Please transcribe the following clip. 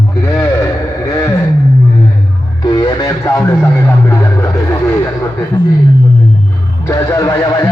কিরে কিরে, তুই এমএম সাউন্ডের সঙ্গে কম্পিটিশন করতে এসেছিস? চল চল, বাজা বাজা।